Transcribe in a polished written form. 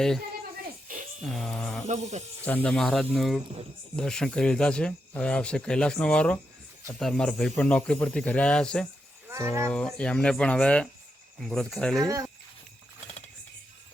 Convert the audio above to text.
ચાંદા મહારાજનું દર્શન કરી લીધા છે. હવે આવશે કૈલાસનો વારો. અત્યારે મારા ભાઈ પણ નોકરી પરથી ઘરે આવ્યા છે, તો એમને પણ હવે મુહૂર્ત કરાવી લઈએ.